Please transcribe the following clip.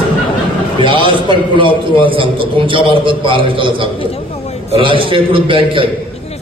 मी आज पण पुन्हा तुम्हाला सांगतो, तुमच्या मार्फत महाराष्ट्राला सांगतो, राष्ट्रीयकृत बँक आहे.